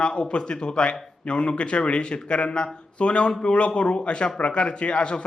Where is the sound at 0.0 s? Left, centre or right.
Left.